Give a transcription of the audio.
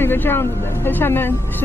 一个这样子的，它下面是。